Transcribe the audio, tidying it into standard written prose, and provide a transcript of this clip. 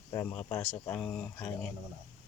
Para makapasok ang hangin. Naman.